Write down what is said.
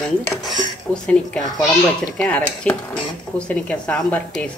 வந்து பூசணிக்காய் குழம்பு வச்சுருக்கேன் அரைச்சி. பூசணிக்காய் சாம்பார் டேஸ்ட்.